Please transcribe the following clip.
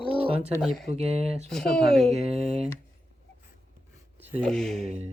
천천히 이쁘게 순서 7. 바르게. 7.